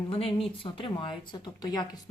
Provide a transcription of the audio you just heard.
Вони міцно тримаються, тобто якісно.